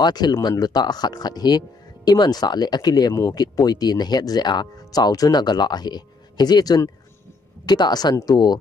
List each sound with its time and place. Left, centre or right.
0.0 s speech: left
3.1 s speech: left